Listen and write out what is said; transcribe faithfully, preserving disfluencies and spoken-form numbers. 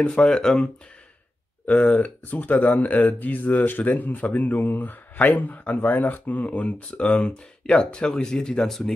Jeden Fall ähm, äh, sucht er dann äh, diese Studentenverbindung heim an Weihnachten und ähm, ja, terrorisiert die dann zunächst.